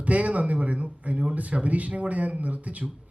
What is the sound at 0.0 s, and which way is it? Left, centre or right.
Speech, right.